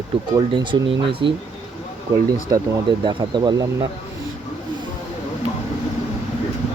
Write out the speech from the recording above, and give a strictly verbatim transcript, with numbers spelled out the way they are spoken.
একটু কোল্ড ড্রিঙ্কসও নিয়ে নিয়েছি, কোল্ড ড্রিঙ্কসটা তোমাদের দেখাতে পারলাম না।